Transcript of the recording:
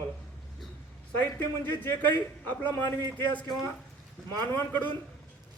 साहित्य म्हणजे जे काही आपला मानवी इतिहास किंवा मानवांकडून.